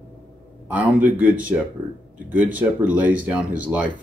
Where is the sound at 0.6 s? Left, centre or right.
Centre.